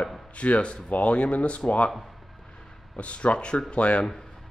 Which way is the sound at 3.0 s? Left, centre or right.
Left.